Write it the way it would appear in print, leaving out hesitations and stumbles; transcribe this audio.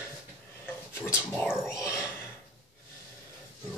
For tomorrow. The